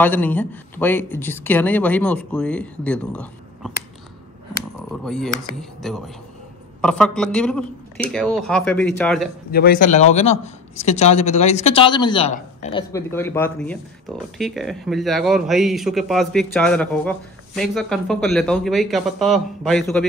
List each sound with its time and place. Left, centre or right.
0.0 s speech: centre
4.8 s speech: centre
9.5 s speech: left; by 20.1 s centre